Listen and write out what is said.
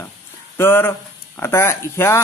तर आता ह्या.